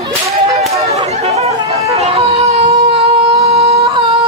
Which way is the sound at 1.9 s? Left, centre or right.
Right.